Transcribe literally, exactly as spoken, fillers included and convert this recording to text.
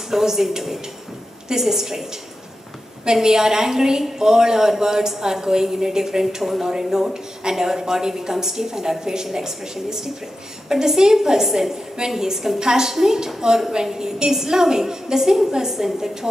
Flows into it. This is straight. When we are angry, all our words are going in a different tone or a note, and our body becomes stiff and our facial expression is different. But the same person, when he is compassionate or when he is loving, the same person, the tone